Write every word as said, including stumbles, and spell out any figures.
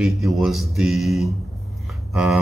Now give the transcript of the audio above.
It was the um,